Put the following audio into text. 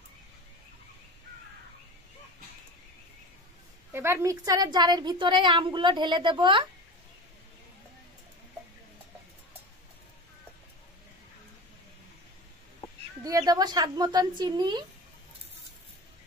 এবার মিক্সচারের জারের ভিতরে আমগুলো ঢেলে দেব। দিয়ে দেবো স্বাদ মতন চিনি।